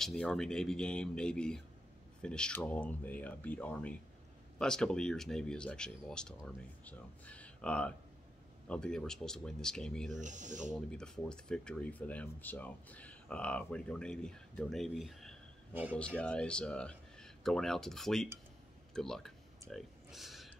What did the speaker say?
In the Army-Navy game, Navy finished strong. They beat Army. Last couple of years, Navy has actually lost to Army. So I don't think they were supposed to win this game either. It'll only be the fourth victory for them. So way to go, Navy. Go Navy. All those guys going out to the fleet. Good luck. Hey.